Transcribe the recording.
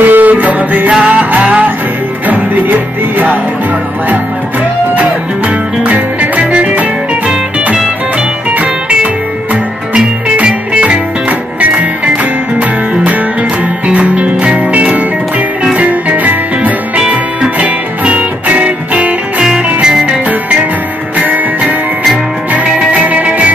Come the I, come the I. I'm starting to laugh.